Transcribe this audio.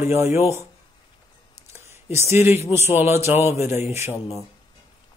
Ya yox? İstəyirik bu suala cavab verək inşallah.